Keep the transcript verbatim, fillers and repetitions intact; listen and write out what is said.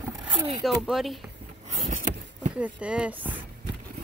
Here we go, buddy. Look at this.